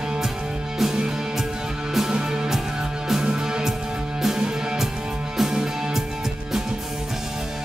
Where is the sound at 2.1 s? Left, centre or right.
Centre.